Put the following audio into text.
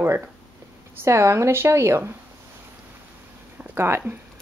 Work. So I'm going to show you. I've got